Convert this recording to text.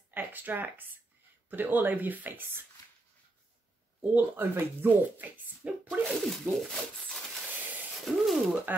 Extracts. Put it all over your face. All over your face. No, put it over your face. Ooh,